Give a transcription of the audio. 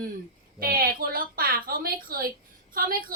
แต่คนรักป่าเขาไม่เคย